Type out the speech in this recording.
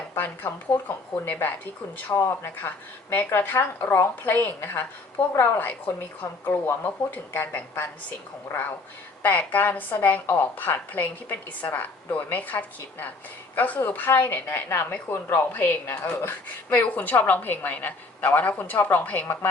ปันคำพูดของคุณในแบบที่คุณชอบนะคะ แม้กระทั่งร้องเพลงนะคะ พวกเราหลายคนมีความกลัวเมื่อพูดถึงการแบ่งปันเสียงของเรา แต่การแสดงออกผ่านเพลงที่เป็นอิสระโดยไม่คาดคิดนะ ก็คือไพ่เนี่ยแนะนำให้คุณร้องเพลงนะ เออ ไม่รู้คุณชอบร้องเพลงไหมนะ แต่ว่าถ้าคุณชอบร้องเพลงมากๆ